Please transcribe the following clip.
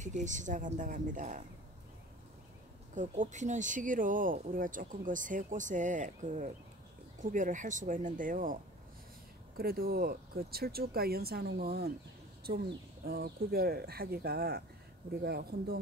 피기 시작한다고 합니다. 그 꽃 피는 시기로 우리가 조금 그 세 꽃의 그 구별을 할 수가 있는데요. 그래도 그 철쭉과 연산홍은 좀 구별하기가 우리가 혼동.